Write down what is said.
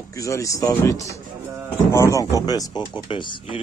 Güzel istavrit. Pardon, kopez, kopez. İri.